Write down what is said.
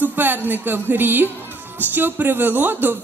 Суперника в грі, що привело до